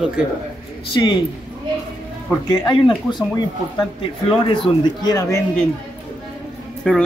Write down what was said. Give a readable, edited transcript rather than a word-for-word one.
Sí, porque hay una cosa muy importante, flores donde quiera venden, pero la